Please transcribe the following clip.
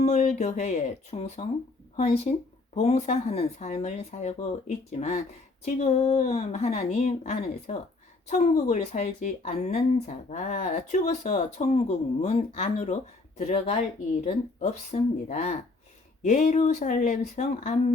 건물교회에 충성, 헌신, 봉사하는 삶을 살고 있지만 지금 하나님 안에서 천국을 살지 않는 자가 죽어서 천국 문 안으로 들어갈 일은 없습니다. 예루살렘 성.